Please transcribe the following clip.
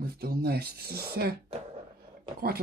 We've done this. This is quite a